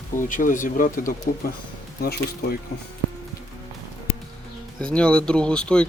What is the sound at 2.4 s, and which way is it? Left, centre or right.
Speech, left.